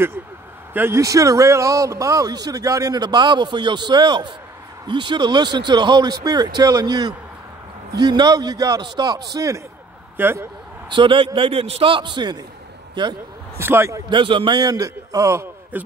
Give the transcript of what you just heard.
Okay, you should have read all the Bible. You should have got into the Bible for yourself. You should have listened to the Holy Spirit telling you, you know you got to stop sinning. Okay? So they didn't stop sinning. Okay? It's like there's a man that is